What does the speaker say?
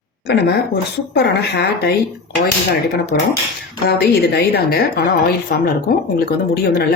இப்போ நம்ம ஒரு சூப்பரான hair dye oil தான் ரெடி பண்ண போகிறோம். அதாவது இது டை தாங்க, ஆனால் ஆயில் ஃபார்மில் இருக்கும். உங்களுக்கு வந்து முடியை வந்து நல்லா